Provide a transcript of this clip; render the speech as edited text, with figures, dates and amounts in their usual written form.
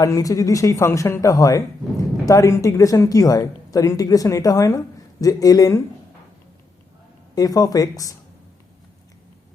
আর নিচে যদি সেই ফাংশনটা হয়, তার ইন্টিগ্রেশন কি হয়? তার ইন্টিগ্রেশন এটা হয় না যে ln f of x?